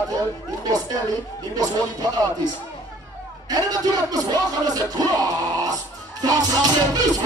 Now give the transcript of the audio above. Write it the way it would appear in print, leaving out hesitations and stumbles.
He must Ellie, he must one heap of artist. And then the must walk and I say cross, cross, cross,